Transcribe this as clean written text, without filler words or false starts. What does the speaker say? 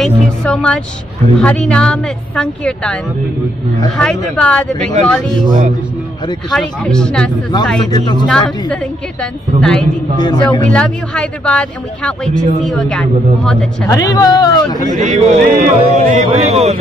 Thank you so much, Harinam Sankirtan, Hyderabad Bengali Hare Krishna Society, Nam Sankirtan Society. So we love you, Hyderabad, and we can't wait to see you again. बहुत अच्छा। Hari Bol! Hari Bol!